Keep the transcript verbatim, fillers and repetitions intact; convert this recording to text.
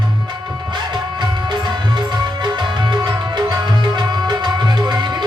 (no speech)